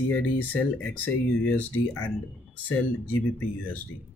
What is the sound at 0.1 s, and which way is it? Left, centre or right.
Speech, left.